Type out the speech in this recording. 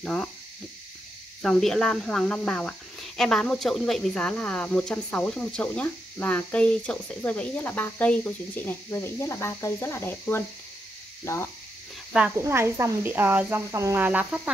Đó. Dòng địa lan Hoàng Long Bào ạ. Em bán một chậu như vậy với giá là 160 cho một chậu nhá. Và cây chậu sẽ rơi vào ít nhất là 3 cây cô chú anh chị này, rơi vào ít nhất là 3 cây, rất là đẹp luôn. Đó. Và cũng là cái dòng lá phát.